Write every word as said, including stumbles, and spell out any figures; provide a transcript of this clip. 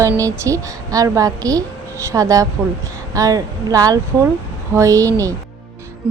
এনেছি, আর বাকি সাদা ফুল, আর লাল ফুল হয়ইনি।